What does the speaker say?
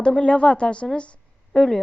Adamı lava atarsanız ölüyor.